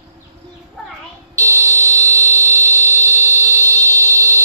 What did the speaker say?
你过来。